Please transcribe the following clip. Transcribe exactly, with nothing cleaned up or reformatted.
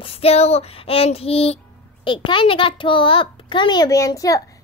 Still, and he, it kind of got tore up. Come here, Banjo.